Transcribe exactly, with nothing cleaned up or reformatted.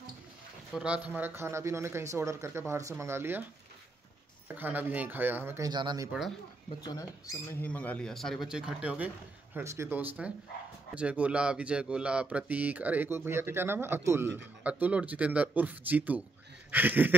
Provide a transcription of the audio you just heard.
और रात हमारा खाना भी इन्होंने कहीं से ऑर्डर करके बाहर से मंगा लिया, खाना भी यहीं खाया, हमें कहीं जाना नहीं पड़ा। बच्चों ने सबने ही मंगा लिया, सारे बच्चे इकट्ठे हो गए। हर्ष के दोस्त हैं अजय गोला, विजय गोला, प्रतीक, अरे एक भैया का क्या नाम है, अतुल, अतुल और जितेंद्र उर्फ जीतू।